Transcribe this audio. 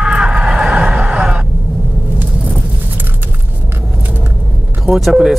到着で